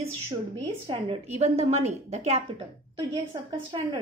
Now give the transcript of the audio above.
Should be standard, even the money, the capital. तो ये सबका स्टैंडर्ड।